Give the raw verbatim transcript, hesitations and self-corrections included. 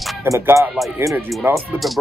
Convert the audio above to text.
and a godlike energy. When I was flipping